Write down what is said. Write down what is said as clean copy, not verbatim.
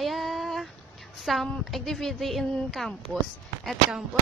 Some activity in campus, at campus.